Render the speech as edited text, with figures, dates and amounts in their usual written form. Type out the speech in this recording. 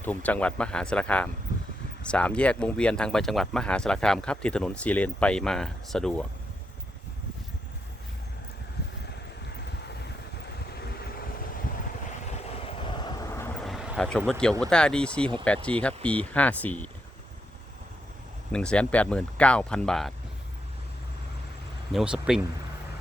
ทุมจังหวัดมหาสารคาม สามแยกวงเวียนทางไปจังหวัดมหาสารคามครับที่ถนนสี่เลนไปมาสะดวก พาชมรถเกี่ยวคูโบต้า DC 68G ครับปี 54 189,000 บาท เหนียวสปริง